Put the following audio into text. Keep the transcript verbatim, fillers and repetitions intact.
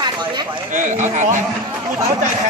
เออเอาถ่าน กูเข้าใจแท